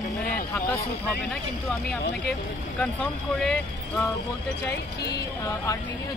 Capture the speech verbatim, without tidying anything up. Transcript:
থাকা স্যুট হবে না। কিন্তু আমি আপনাকে কনফার্ম করে বলতে চাই কি আর্মেনীয়।